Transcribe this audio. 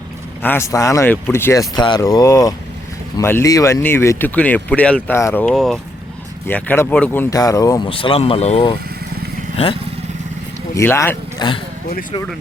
ఆ స్నానం ఎప్పుడు చేస్తారో, మళ్ళీ ఇవన్నీ వెతుక్కుని ఎప్పుడు వెళ్తారో, ఎక్కడ పడుకుంటారో ముసలమ్మలో. ఇలా పోలీసులు కూడా.